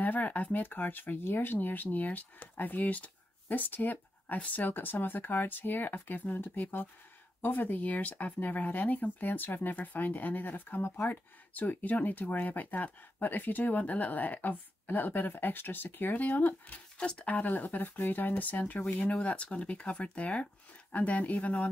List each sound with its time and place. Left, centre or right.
0.0 s speech: left
0.6 s speech: left
4.7 s speech: left
16.2 s speech: left
17.0 s speech: left
17.3 s speech: left
19.2 s speech: left
20.9 s speech: left